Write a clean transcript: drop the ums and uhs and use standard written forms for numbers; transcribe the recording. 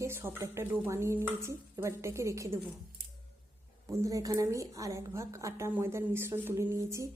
Soft একটা do বানিয়ে নিয়েছি। এবার এটাকে রেখে দেবো। বন্ধুরা, এখানে আমি আর এক ভাগ আটা ময়দার মিশ্রণ তুলে নিয়েছি।